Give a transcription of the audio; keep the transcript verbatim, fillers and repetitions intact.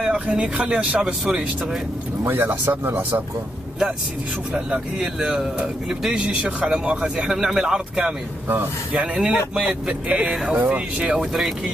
يا أخي هنيك، خلي الشعب السوري يشتغل. المي على حسابنا ولا على حسابكم؟ لا سيدي، شوف لك، هي اللي بده يجي يشخ على مؤاخذة، إحنا بنعمل عرض كامل. آه. يعني اننا مية بقين أو أيوة. فيجي أو دريكي.